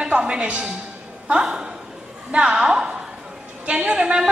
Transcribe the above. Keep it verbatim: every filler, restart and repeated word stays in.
Combination. Huh? Now, can you remember?